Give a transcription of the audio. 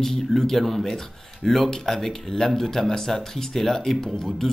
Le galon de maître, Locke avec lame de Tamassa, Tristella, et pour vos deux